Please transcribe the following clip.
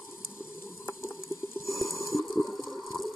(no speech)